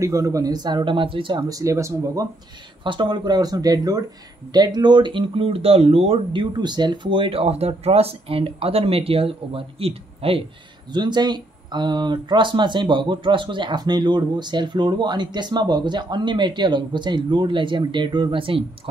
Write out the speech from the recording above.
गर्नुपर्ने चारवटा मात्रै छ हाम्रो सिलेबसमा भएको। First of all कुरा गर्छौँ dead load. Dead load include the load due to self weight of the truss and other material over it है। जुन चाहिँ ट्रसमा चाहिँ भएको ट्रसको चाहिँ आफ्नै लोड भयो, सेल्फ लोड भयो, अनि त्यसमा भएको चाहिँ अन्य मेटेरियलहरूको चाहिँ लोडलाई चाहिँ हामी डेड लोडमा चाहिँ।